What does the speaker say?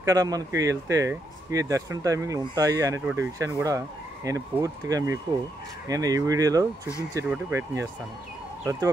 ఇక్కడ మనకి వెళ్తే ఈ దర్శనం టైమింగ్లు ఉంటాయి అనేటువంటి విషయాన్ని కూడా నేను పూర్తిగా మీకు ఈ వీడియోలో చూపించేటువంటి ప్రయత్నం చేస్తాను. ప్రతి